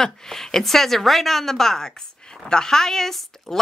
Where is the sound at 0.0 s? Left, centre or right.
Centre.